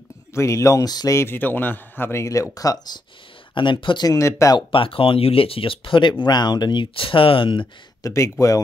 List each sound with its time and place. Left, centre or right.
0.3 s speech: left
1.1 s a man's voice: left
2.5 s speech: left
3.5 s speech: left
4.1 s speech: left
4.6 s speech: left
8.0 s speech: left